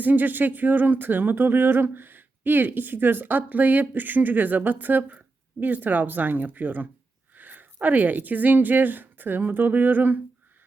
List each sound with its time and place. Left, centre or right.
0.0 s speech: right